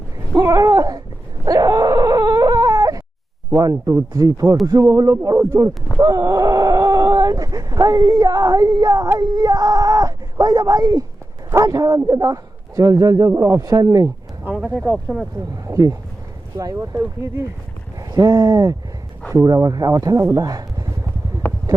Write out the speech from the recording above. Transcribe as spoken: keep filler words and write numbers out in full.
One two three four. শুভ হলো বড় জোর। হাইয়া হাইয়া হাইয়া, ওই যা ভাই, আর ঠাড়ানতে দা। চল চল চল, কোনো অপশান নেই। আমার কাছে একটা অপশন আছে। কি? ফ্লাইওভারটা উঠিয়ে দিয়ে। হ্যাঁ, সুর আবার আবার ঠেলাবো দা।